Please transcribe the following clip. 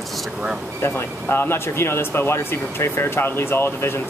To stick around. Definitely. I'm not sure if you know this, but wide receiver Trey Fairchild leads all Division